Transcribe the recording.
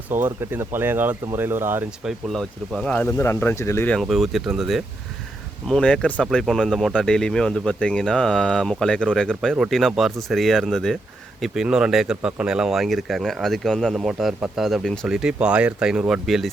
சுவர் கட்டி இந்த பழைய காலத்து முறையில் ஒரு 6 இன்ச் பைப் உள்ளே வச்சுருப்பாங்க. அதுலேருந்து 2.5 இன்ச் டெலிவரி அங்கே போய் ஊற்றிட்டு இருந்தது. 3 ஏக்கர் சப்ளை பண்ணோம் இந்த மோட்டார். டெய்லியுமே வந்து பார்த்திங்கன்னா 3/4 ஏக்கர் 1 ஏக்கர் பயிர் ரொட்டீனாக பார்த்து சரியாக இருந்தது. இப்போ இன்னும் 2 ஏக்கர் பக்கம் எல்லாம் வாங்கியிருக்காங்க. அதுக்கு வந்து அந்த மோட்டார் பத்தாது அப்படின்னு சொல்லிட்டு இப்போ 1500 what BLDC.